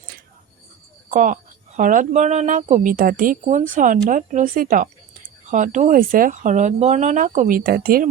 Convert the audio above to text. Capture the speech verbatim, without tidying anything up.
ক, শৰৎ বৰ্ণনা কবিতাটি কোন ছন্দত ৰচিত? খটো হৈছে শৰৎ বৰ্ণনা কবিতাটিৰ।